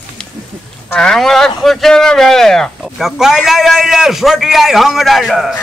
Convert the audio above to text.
हमरा कुछो न भेलै। तऽ कैला अइले सोटियाइ हमरा लग?